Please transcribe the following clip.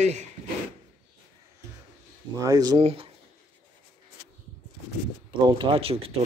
Mais um pronto, tive que